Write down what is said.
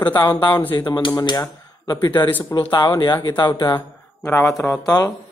Bertahun-tahun sih teman-teman ya, lebih dari 10 tahun ya kita udah ngerawat trotol.